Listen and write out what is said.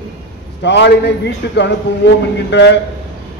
ஸ்டாலினை வீட்டுக்கு அனுப்புவோம் என்கின்ற.